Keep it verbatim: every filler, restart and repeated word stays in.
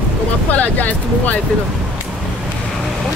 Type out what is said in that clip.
Come apologize to my wife, you know.